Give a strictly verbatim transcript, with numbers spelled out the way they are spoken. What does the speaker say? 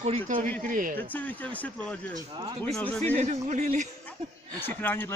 Kolik to vykryje? Teď jsem chtěl vysvětlovat, že boj na To bychom si zemi, nedovolili. Jak si chránit.